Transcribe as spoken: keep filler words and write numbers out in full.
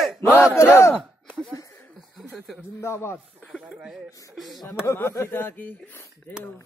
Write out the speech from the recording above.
मातरम। जिंदाबाद। माता की जय हो।